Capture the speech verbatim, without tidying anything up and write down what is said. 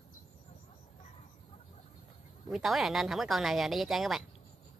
Buổi tối rồi nên không có con này đi hết trơn các bạn.